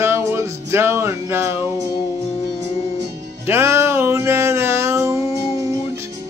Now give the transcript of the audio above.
I was down and out, down and out.